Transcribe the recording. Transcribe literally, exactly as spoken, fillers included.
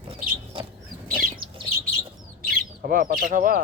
খাবা পাতা খাবা?